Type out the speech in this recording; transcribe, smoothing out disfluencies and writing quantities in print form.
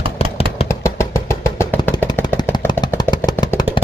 (no speech)